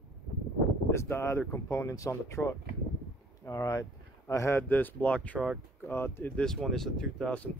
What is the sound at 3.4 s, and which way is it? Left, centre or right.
Speech, left.